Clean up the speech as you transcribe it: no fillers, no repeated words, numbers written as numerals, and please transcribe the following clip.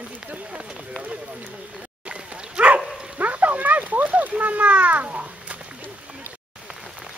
Mach doch mal Fotos, Mama!